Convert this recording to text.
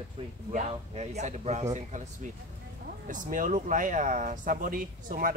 Tree, the brown. Yeah, inside the brown, same color, sweet. The smell look like somebody so much.